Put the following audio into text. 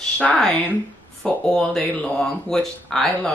Shine for all day long, which I love.